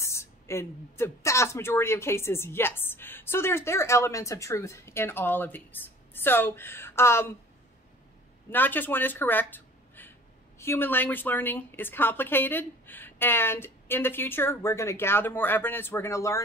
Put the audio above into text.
In the vast majority of cases, yes. So there are elements of truth in all of these. So not just one is correct. Human language learning is complicated. And in the future, we're going to gather more evidence. We're going to learn.